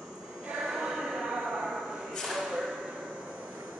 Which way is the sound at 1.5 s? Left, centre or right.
Centre.